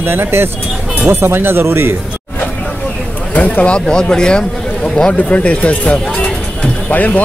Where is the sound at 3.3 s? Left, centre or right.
Left.